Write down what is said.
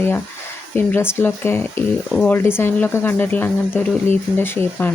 പിൻട്രസ്റ്റിലൊക്കെ ഈ വോൾ ഡിസൈനിലൊക്കെ കണ്ടിട്ടുള്ള അങ്ങനത്തെ ഒരു ലീഫിന്റെ ഷേപ്പാണ്.